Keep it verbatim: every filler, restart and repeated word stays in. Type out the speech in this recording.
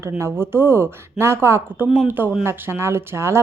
నవ్వుతూ, నాకు ఆ కుటుంబంతో ఉన్న క్షణాలు చాలా.